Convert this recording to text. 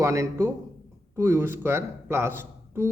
One into two u square plus two.